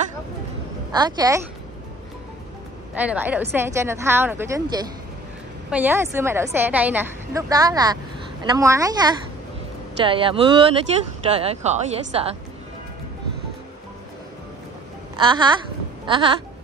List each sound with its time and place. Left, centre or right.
0.9 s a woman's voice: centre
2.9 s a woman's voice: centre
15.1 s a woman's voice: centre